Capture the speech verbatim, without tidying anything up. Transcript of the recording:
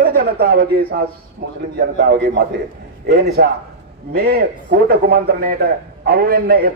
ජනතාවගේ සහ මුස්ලිම් ජනතාවගේ මතය. ඒ නිසා මේ කූට කුමන්ත්‍රණයට අහු වෙන්න.